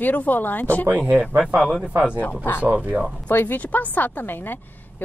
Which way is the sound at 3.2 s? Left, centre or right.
Left.